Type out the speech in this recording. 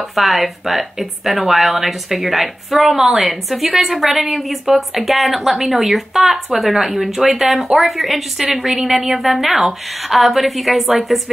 5, but it's been a while and I just figured I'd throw them all in. So if you guys have read any of these books, again, let me know your thoughts, whether or not you enjoyed them, or if you're interested in reading any of them now. But if you guys like this